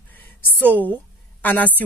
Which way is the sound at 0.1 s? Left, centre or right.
Left.